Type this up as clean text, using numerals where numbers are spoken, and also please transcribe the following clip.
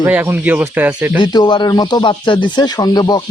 ভাই এখন কি অবস্থায় আছে এটা? দ্বিতীয়বারের মতো বাচ্চা দিছে, সঙ্গে বকনা।